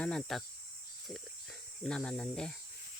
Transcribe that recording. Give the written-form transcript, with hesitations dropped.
하나만 딱 남았는데.